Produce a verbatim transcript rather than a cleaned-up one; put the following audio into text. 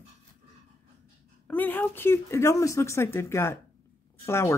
I mean, how cute. It almost looks like they've got flower.